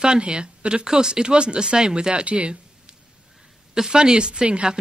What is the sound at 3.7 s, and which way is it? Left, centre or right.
Speech, right.